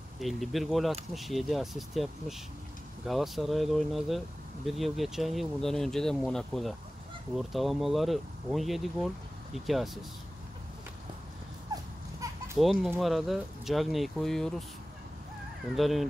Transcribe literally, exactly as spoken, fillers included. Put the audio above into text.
elli bir gol atmış, yedi asist yapmış. Galatasaray'da oynadı bir yıl geçen yıl, bundan önce de Monaco'da. Ortalamaları on yedi gol, iki asist. on numarada Cagney'i koyuyoruz. Bundan önce